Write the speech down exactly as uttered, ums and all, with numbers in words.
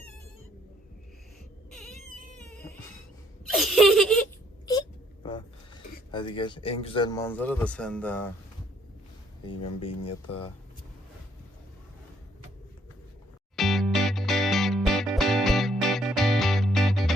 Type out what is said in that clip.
Ha, hadi gel. En güzel manzara da sende ha. Eymen Bey'in yatağı.